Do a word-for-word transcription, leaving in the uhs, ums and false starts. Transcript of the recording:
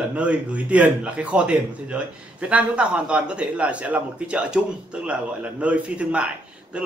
Là nơi gửi tiền, là cái kho tiền của thế giới. Việt Nam chúng ta hoàn toàn có thể là sẽ là một cái chợ chung, tức là gọi là nơi phi thương mại, tức.